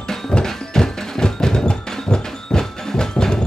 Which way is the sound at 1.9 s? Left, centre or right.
Left.